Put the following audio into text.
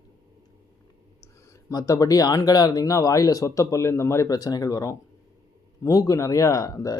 மற்றபடி ஆண்களாக இருந்தீங்கன்னா வாயில் சொத்தப்பல் இந்த மாதிரி பிரச்சனைகள் வரும். மூக்கு நிறையா அந்த